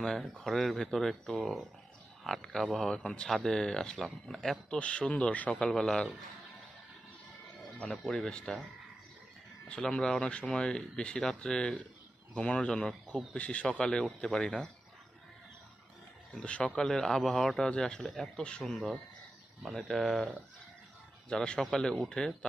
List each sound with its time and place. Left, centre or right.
0.0 s speech: centre
4.7 s speech: centre
5.7 s speech: centre
7.8 s speech: centre
9.7 s speech: centre
16.3 s speech: left
16.7 s speech: centre
17.6 s speech: centre
18.0 s speech: centre
19.9 s speech: centre
21.3 s speech: centre